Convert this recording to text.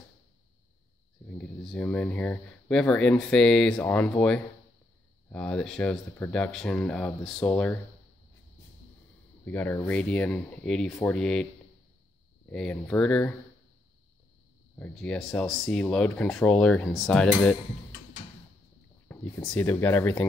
See if we can get a zoom in here. We have our Enphase Envoy that shows the production of the solar. We got our Radian 8048A inverter, our GSLC load controller inside of it. You can see that we got everything